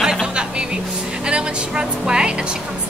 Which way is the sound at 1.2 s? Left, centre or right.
Centre.